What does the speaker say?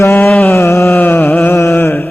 যায়।